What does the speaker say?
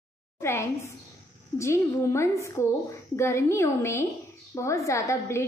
Friends, जिन women's को गर्मियों में बहुत ज़्यादा ब्लीडिंग।